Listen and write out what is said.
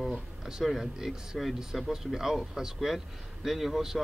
Sorry, at x squared is supposed to be alpha squared. Then you also